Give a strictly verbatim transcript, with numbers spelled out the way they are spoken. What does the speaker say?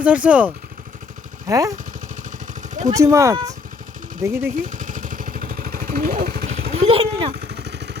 ধরছো? হ্যাঁ, কুচি মাছ। দেখি দেখি। না।